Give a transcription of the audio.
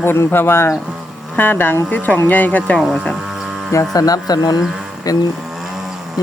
บุญเพราะว่า ห้าดังที่ช่องใหญ่เขาเจ้าว่าซั่นอยากสนับสนุนเป็น